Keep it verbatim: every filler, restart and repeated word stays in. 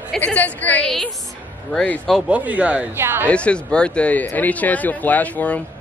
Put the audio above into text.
It, it says Grace. Grace. Oh, both of you guys. Yeah. It's his birthday. Any chance you'll flash for him?